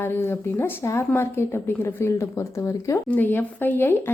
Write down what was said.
அப்படின்னா share market அப்படிங்கிற ஃபீல்டை பொறுத்த வரைக்கும் இந்த FII.